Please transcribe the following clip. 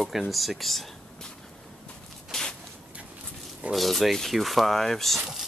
Broken 6. What are those AQ5s?